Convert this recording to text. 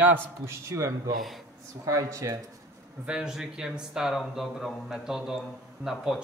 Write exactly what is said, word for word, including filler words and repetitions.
Ja spuściłem go, słuchajcie, wężykiem, starą, dobrą metodą na pociąg.